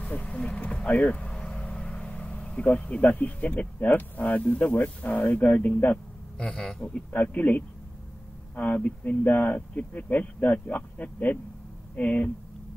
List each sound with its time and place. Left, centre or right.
0.1 s a sound: left
0.7 s speech: left
1.3 s vehicle: centre
2.4 s speech: left
6.3 s speech: centre
7.1 s speech: left